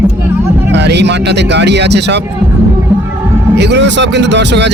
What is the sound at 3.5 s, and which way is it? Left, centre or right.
Speech, right.